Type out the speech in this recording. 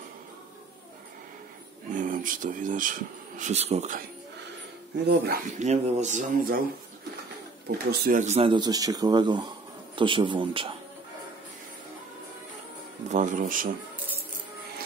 Nie wiem, czy to widać. Wszystko ok. No dobra, nie będę was zanudzał. Po prostu jak znajdę coś ciekawego, to się włączę. 2 grosze.